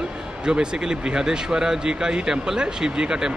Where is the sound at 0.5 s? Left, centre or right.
Centre.